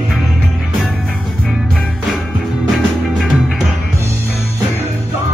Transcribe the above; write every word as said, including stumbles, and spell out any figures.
(no speech)